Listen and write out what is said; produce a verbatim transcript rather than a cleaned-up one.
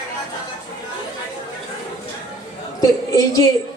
তো এই যে।